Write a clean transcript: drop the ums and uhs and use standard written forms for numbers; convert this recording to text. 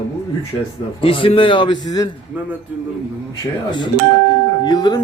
Bu üç esnaf. İsim ne abi sizin? Mehmet Yıldırım. Şey Yıldırım.